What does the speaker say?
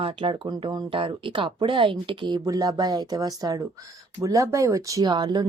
మాట్లాడుకుంటూ ఉంటారు. ఇక అప్పుడే ఆ ఇంటికి బుల్లబ్బాయి అయితే వస్తాడు. బుల్లబ్బాయి వచ్చి హాల్లో.